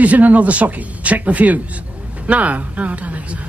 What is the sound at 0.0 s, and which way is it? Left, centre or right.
A man's voice, right.